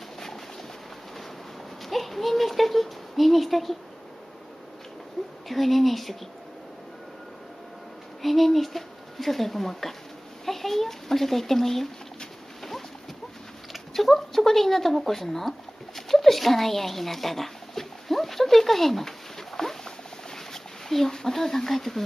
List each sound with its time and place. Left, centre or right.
1.9 s speech: centre
5.2 s a sound: centre
5.5 s speech: centre
8.2 s speech: centre
13.9 s speech: centre
16.1 s a sound: centre